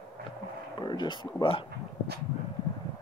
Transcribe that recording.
Bird just flew by.